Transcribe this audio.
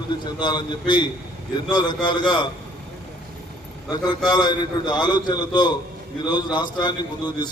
చెందాలని చెప్పి ఎన్నో రకాలుగా రకరకాలైనటువంటి ఆలోచనలతో ఈ రోజు రాష్ట్రాన్ని ముందుకు.